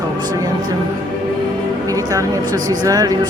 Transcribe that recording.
Przyjętym militarnie przez Izrael już.